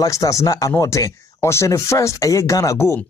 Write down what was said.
Black Stars na ano ɔden. Ɔhyɛ ne first ɛyɛ Ghana goal.